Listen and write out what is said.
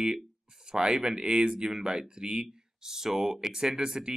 5 and A is given by 3. So eccentricity